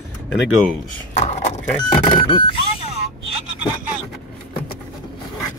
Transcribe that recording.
And it goes. Okay. Oops.